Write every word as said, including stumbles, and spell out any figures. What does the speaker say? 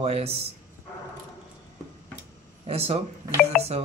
O S. So this is the